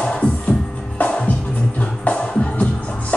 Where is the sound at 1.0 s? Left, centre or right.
Left.